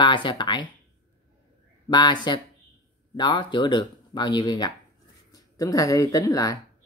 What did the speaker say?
Ba xe tải, ba xe đó chữa được bao nhiêu viên gạch? Chúng ta sẽ đi tính là.